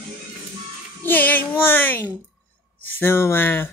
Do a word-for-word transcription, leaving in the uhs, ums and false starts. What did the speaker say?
Yay, I won! So, uh,